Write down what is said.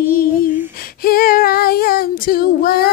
Here I am to